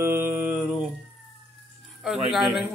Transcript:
Right there.